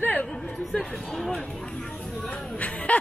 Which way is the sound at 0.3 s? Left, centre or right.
Centre.